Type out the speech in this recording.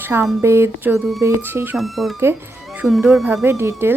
সামবেদ, যজুর্বেদ সেই সম্পর্কে সুন্দরভাবে ডিটেলস।